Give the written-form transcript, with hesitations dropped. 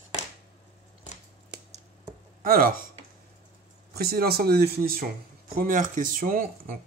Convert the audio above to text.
Alors, préciser l'ensemble des définitions. Première question, donc.